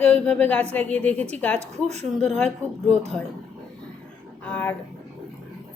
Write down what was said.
ওইভাবে গাছ লাগিয়ে দেখেছি, গাছ খুব সুন্দর হয়, খুব গ্রোথ হয়। আর।